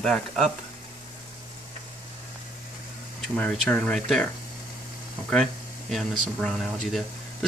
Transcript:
Back up to my return right there. Okay, and there's some brown algae there.